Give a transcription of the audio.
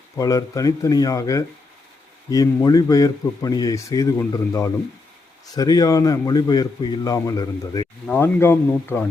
பலர் தனித்தனியாக இம்மொழிபெயர்ப்பு பணியை செய்து கொண்டிருந்தாலும் சரியான மொழிபெயர்ப்பு இல்லாமல் இருந்தது. 4ஆம் நூற்றாண்டில்.